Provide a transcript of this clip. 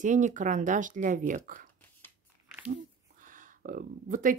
Тени, карандаш для век. Вот эти.